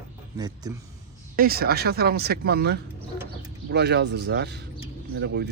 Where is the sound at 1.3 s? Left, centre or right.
Right.